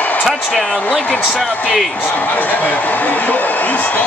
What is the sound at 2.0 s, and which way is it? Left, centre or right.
Speech, left.